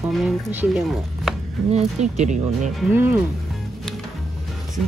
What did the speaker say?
画面越しでも。ね、ついてるよね。うん。つい